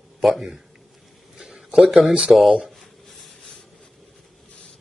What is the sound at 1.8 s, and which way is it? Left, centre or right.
Speech, centre.